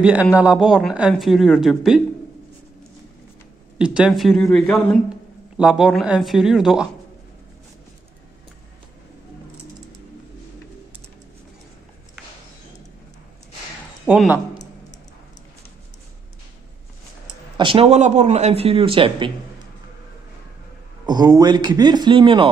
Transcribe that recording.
بان la borne inférieure de B est inférieure ou égale من la borne inférieure de A. On a اشنو هو la borne inférieure تاع B؟ هو الكبير في les mineurs.